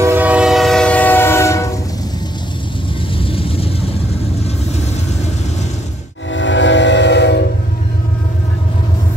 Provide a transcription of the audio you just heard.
(no speech)